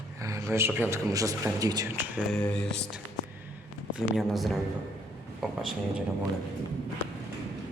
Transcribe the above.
Bo jeszcze piątkę muszę sprawdzić, czy jest wymiana zrębu. O, właśnie jedzie do góry.